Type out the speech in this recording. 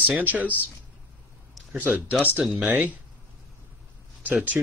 Sanchez. There's a Dustin May to 2.